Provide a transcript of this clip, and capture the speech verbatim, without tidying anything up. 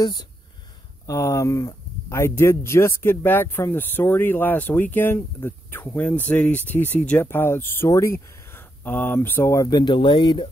Um, I did just get back from the sortie last weekend, the Twin Cities T C Jet Pilot sortie. Um, so I've been delayed.